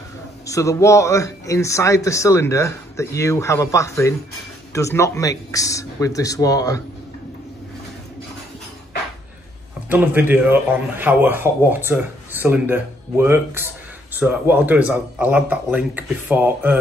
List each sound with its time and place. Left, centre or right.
0.5 s a man's voice: centre
9.8 s speech: centre